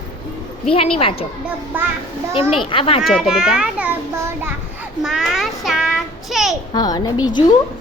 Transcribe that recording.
વિહાની, વાંચો. ડબ્બા. એમ નહીં, આ વાંચો તો બેટા. ડબ્બામાં શાક છે. હા, અને બીજું?